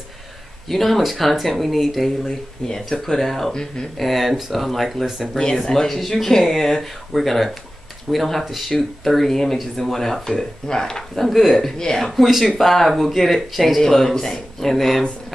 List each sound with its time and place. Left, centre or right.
0.7 s speech: centre
11.2 s speech: centre
12.1 s speech: centre